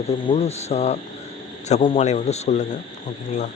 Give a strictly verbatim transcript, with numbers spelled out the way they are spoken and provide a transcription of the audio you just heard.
முழுசாக ஜபமாலை வந்து சொல்லுங்கள், ஓகேங்களா?